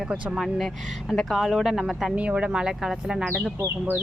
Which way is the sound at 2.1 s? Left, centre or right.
Right.